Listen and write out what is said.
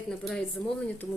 Набирають замовлення, тому.